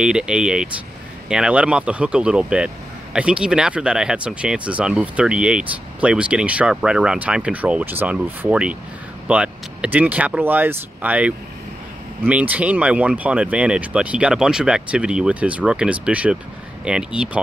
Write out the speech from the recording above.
A to A8, and I let him off the hook a little bit. I think even after that I had some chances on move 38. Play was getting sharp right around time control, which is on move 40, but I didn't capitalize. I maintained my one pawn advantage, but he got a bunch of activity with his rook and his bishop and e-pawn.